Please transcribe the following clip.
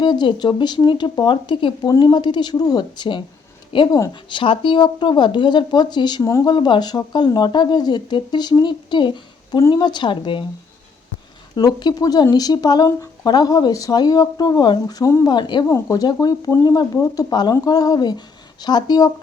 বেজে 24 মিনিটের পর থেকে পূর্ণিমা তিথি শুরু হচ্ছে এবং 7ই অক্টোবর 2025 মঙ্গলবার সকাল 9টা বেজে 33 মিনিটে পূর্ণিমা ছাড়বে। লক্ষ্মী পূজা নিশি পালন করা হবে 6ই অক্টোবর সোমবার এবং কোজাগরী পূর্ণিমার ব্রত পালন করা হবে 7ই।